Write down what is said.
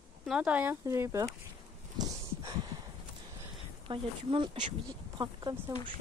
Non, t'as rien, j'ai eu peur. Il y a du monde, je me dis de prendre comme ça où je suis.